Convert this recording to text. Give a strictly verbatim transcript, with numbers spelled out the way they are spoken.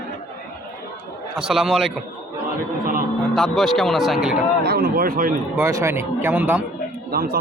আসসালামু আলাইকুম। ওয়ালাইকুম সালাম। দাঁত বয়স কেমন আছে আঙ্কেল এটা? এখনো বয়স হয়নি। বয়স হয়নি। কেমন দাম? দাম।